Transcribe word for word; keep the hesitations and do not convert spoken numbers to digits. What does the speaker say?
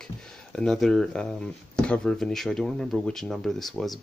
Another um, cover of an issue. I don't remember which number this was.